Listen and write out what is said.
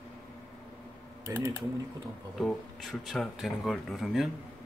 메뉴에 조문 있거든, 봐봐. 또 출차되는 걸 누르면.